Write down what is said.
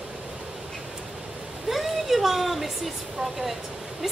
There you are, Mrs. Froggett.